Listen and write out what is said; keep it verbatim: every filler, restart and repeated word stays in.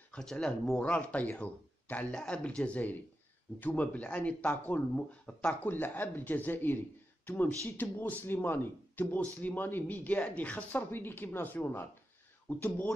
خاطر علاه ال moral طيحوه تاع اللاعب الجزائري. نتوما بالعاني طاكول طاكول اللاعب الجزائري. نتوما ماشي تبغوا سليماني، تبغوا سليماني mais قاعد يخسر في l'équipe nationale وتبغوا.